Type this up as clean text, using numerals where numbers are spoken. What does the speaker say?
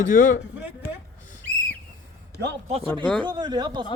Ediyor. Ya basıp Orada- ediyor böyle ya. Basıp.